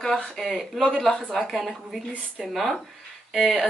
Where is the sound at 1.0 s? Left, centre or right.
Centre.